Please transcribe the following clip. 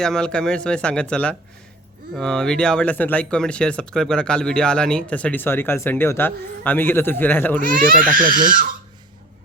आम्हाला कमेंट्समध्ये सांगत चला. व्हिडिओ आवडला असेल like, comment, share, subscribe करा. काल व्हिडिओ आला नाही त्यासाठी सॉरी. काल संडे होता, आम्ही गेलो होतो फिरायला म्हणून व्हिडिओ काय टाकलाच नाही.